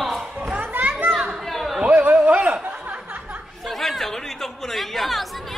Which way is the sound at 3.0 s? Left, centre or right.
Right.